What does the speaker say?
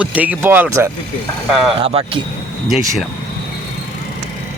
తెగిపోవాలి sir ఆ పక్కి. జై శ్రీరామ్.